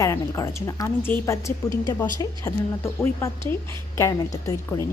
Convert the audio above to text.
Caramel করার জন্য। আমি যেই পাত্রে পুডিংটা বসাই সাধারণত ওই পাত্রেই ক্যারামেলটা তৈরি করে নিই।